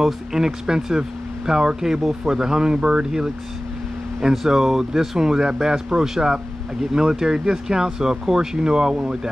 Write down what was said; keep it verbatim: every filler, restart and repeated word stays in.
Most inexpensive power cable for the Humminbird Helix. And so this one was at Bass Pro Shop. I get military discount, so of course you know I went with that.